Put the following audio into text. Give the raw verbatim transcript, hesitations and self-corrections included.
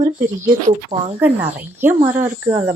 ஒரு பெரிய தோப்பு. அங்கே நிறைய மரம் இருக்குது. அந்த.